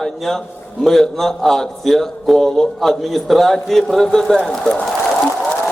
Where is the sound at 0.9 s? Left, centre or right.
Centre.